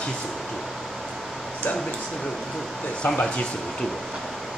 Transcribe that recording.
75度。 375度，对。 375度。